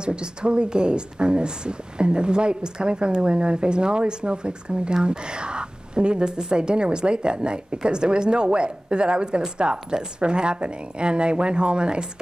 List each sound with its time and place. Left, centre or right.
0.0 s a woman's voice: right